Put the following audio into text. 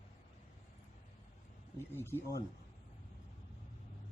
ไอ้ขี้อ้อน